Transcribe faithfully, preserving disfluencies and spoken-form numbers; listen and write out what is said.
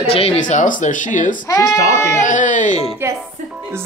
At Jamie's house. There she is. Hey. She's talking. Hey. Yes. This